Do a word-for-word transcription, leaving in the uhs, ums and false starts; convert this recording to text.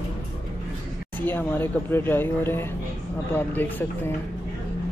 ये हमारे कपड़े ड्राई हो रहे हैं, अब आप देख सकते हैं।